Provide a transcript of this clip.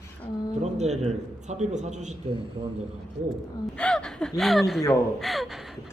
그런 데를 사비로 사주실 때는 그런 데 가고 이노미디어.